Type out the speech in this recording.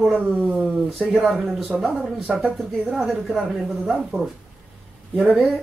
ஊழல் செய்கிறார்கள் என்று சொன்னால் அவர்கள் சட்டத்திற்கு எதிராக இருக்கிறார்கள் என்பதுதான் பொருள். எனவே